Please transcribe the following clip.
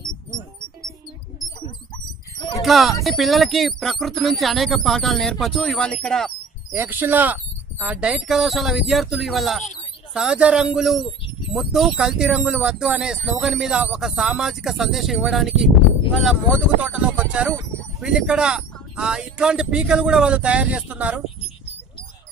ఇట్లా పిల్లలకి ప్రకృతి నుంచి అనేక పాఠాలు నేర్పచ్చు. ఇవాళ ఇక్కడ ఏకశిల డైట్ కళాశాల విద్యార్థులు ఇవాళ సహజ రంగులు ముద్దు, కల్తీ రంగులు వద్దు అనే స్లోగన్ మీద ఒక సామాజిక సందేశం ఇవ్వడానికి ఇవాళ మోదుగు తోటలోకి వచ్చారు. వీళ్ళు ఇక్కడ ఇట్లాంటి పీకలు కూడా వాళ్ళు తయారు చేస్తున్నారు.